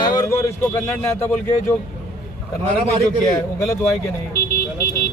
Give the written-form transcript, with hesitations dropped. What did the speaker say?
Driver को और इसको कन्नड़ नहीं आता बोल के जो कर्नाटक में जो किया है, वो गलत हुआ है कि नहीं?